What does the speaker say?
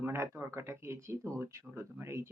তোমার তড়কাটা খেয়েছি। তো হচ্ছে হলো তোমার এই যে।